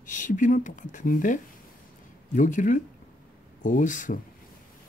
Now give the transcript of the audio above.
12는 똑같은데 여기를 어스.